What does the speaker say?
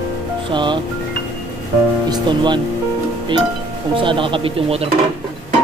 Sa piston 1. Okay, kung saan nakakabit yung water pump.